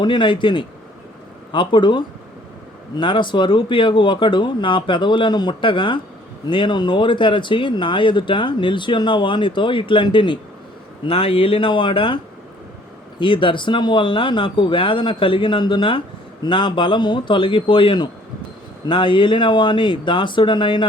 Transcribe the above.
మౌనినైతిని. అప్పుడు నరస్వరూపియగు ఒకడు నా పెదవులను ముట్టగా నేను నోరు తెరచి నా ఎదుట నిలిచియున్న వానితో ఇట్లంటిని, నా ఏలినవాడా, ఈ దర్శనము వలన నాకు వేదన కలిగినందున నా బలము తొలగిపోయెను. నా ఏలినవాని దాసుడనైన.